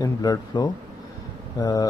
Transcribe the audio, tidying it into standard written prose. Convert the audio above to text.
In blood flow.